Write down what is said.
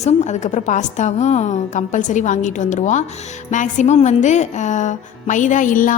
அதுக்கப்புறம் பாஸ்தாவும் கம்பல்சரி வாங்கிட்டு வந்துடுவோம். மேக்ஸிமம் வந்து மைதா இல்லாமல்.